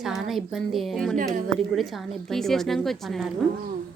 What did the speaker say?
చాలా ఇబ్బంది, డెలివరీ కూడా చాలా ఇబ్బంది తీసేసినాక పన్నారు.